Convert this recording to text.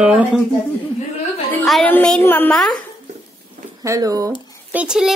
और मेरी मम्मा। हेलो। पिछले।